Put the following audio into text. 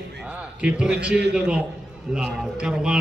Che precedono la carovana.